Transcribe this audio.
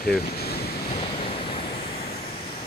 Too.